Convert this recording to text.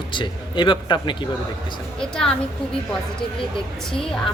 হচ্ছে, এই ব্যাপারটা আপনি কিভাবে দেখতেছেন? এটা আমি খুবই পজিটিভলি দেখছি।